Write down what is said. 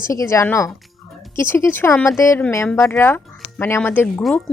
কি জানো, কিছু কিছু আমাদের মেম্বাররা, মানে আমাদের গ্রুপ।